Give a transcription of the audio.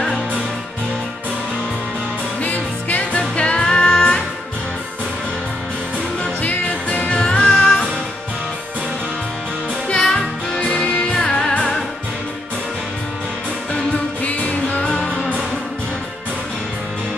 見つけたかい。教えてよ。 Yeah, あの日の。